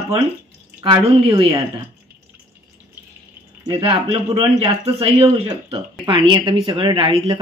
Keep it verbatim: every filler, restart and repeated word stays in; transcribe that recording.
आपण काढून घेऊया आता, नाही तर आपलं पुरण जास्त सही होऊ शकतं. पाणी आता मी सगळं डाळीतलं.